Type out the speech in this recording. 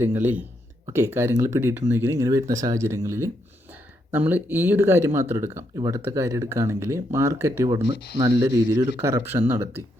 Okay, കാര്യങ്ങൾ പിടിയിട്ടുണ്ടെങ്കിൽ ഇങ്ങനെ വരുന്ന സാഹചര്യങ്ങളിൽ നമ്മൾ ഈ ഒരു കാര്യം മാത്രം എടുക്കാം. ഇവിടുത്തെ കാര്യം എടുക്കുകയാണെങ്കിൽ മാർക്കറ്റ് ഇവിടുന്ന് നല്ല രീതിയിൽ ഒരു കറപ്ഷൻ നടത്തി.